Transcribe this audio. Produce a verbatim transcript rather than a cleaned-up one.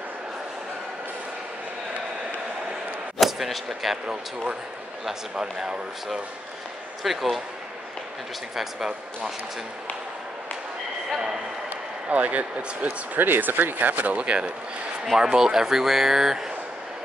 Just finished the Capitol tour. It lasted about an hour or so. It's pretty cool. Interesting facts about Washington. Um, I like it. It's it's pretty. It's a pretty Capitol. Look at it. Marble everywhere.